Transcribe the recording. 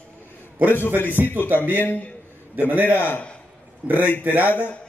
Por eso felicito también de manera reiterada.